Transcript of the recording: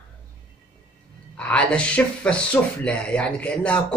على الشفة السفلى، يعني كأنها.